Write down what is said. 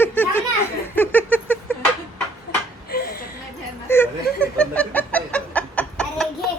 थांब ना. त्याच्यात नाही ध्यान. अरे, ते बंद कर. अरे घे.